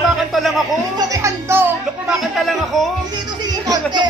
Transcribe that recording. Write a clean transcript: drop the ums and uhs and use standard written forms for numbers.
Kumakanta lang ako. Jokehan to. Kumakanta lang ako. Dito si Conte.